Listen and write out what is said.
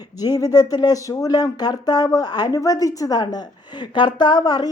ജീവിതത്തിലെ ശൂലം കർത്താവ് അനുവദിച്ചതാണ്. കർത്താവ്.